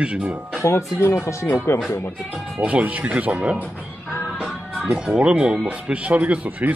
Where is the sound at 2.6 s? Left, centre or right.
Right.